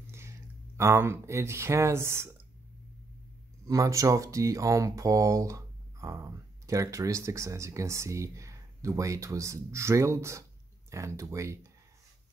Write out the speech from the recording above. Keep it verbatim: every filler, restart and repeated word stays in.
Um, it has much of the Ompol um, characteristics, as you can see, the way it was drilled and the way